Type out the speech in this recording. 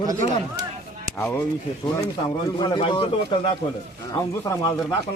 अहो, विषय सोडून मी सांगू राहिलो तुम्हाला, बायकोचं वकल दाखवलं. अहो, दुसरा माल जर दाखवला.